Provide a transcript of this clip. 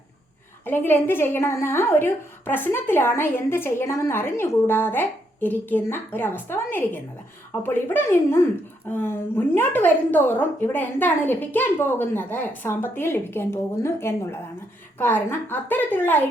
അല്ലെങ്കിൽ എന്ത് ചെയ്യണമെന്ന് ആ ഒരു പ്രശ്നത്തിലാണ് എന്ത് ചെയ്യണമെന്ന് അറിഞ്ഞുകൂടാതെ ഇരിക്കുന്ന ഒരവസ്ഥ വന്നിരിക്കുന്നത്. അപ്പോൾ ഇവിടെ നിന്നും മുന്നോട്ട് വരുന്തോറും ഇവിടെ എന്താണ് ലഭിക്കാൻ പോകുന്നത്? സാമ്പത്തികം ലഭിക്കാൻ പോകുന്നു എന്നുള്ളതാണ്. കാരണം അത്തരത്തിലുള്ള